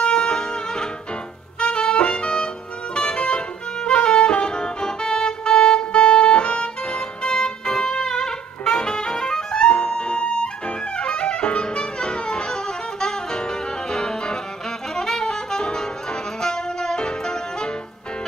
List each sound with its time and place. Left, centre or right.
0.0 s music: left
1.6 s saxophone: left
11.0 s music: left
15.0 s saxophone: centre